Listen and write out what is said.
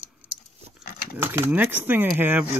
Okay, next thing I have